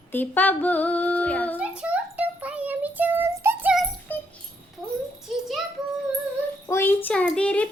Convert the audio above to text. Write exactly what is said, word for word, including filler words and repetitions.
পাবো। ছোট্ট পায়ে আমি চলতে চলতে পৌঁছে যাব। ওই চাঁদের।